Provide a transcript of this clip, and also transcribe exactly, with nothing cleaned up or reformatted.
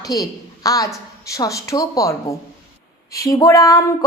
পাঠের আজ ষষ্ঠ পর্ব। শিবরাম।